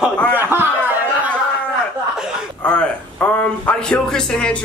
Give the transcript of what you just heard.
Alright. I'd kill Kristen Hancher.